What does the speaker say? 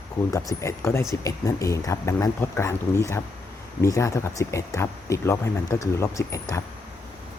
คูณกับ 11 ก็ได้ 11 นั่นเองครับ ดังนั้นพจน์กลางตรงนี้ครับ มีค่าเท่ากับ 11 ครับ ติดลบให้มันก็คือลบ 11 ครับ